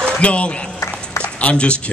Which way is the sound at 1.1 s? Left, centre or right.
Left.